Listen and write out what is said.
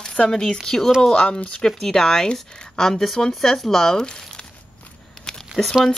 Some of these cute little scripty dies. This one says love. This one